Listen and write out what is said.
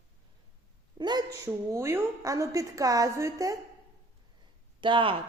Не чую. Ану, підказуйте. Так.